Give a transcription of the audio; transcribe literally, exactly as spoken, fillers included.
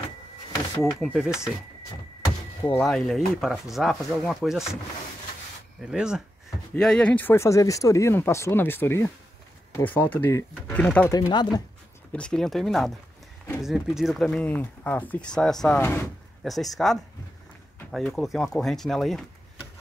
o forro com P V C. Colar ele aí, parafusar, fazer alguma coisa assim. Beleza? E aí a gente foi fazer a vistoria, não passou na vistoria, por falta de... que não estava terminado, né? Eles queriam terminado. Eles me pediram pra mim a fixar essa, essa escada. Aí eu coloquei uma corrente nela aí.